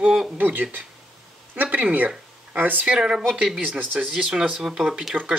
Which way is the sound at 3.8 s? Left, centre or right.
Right.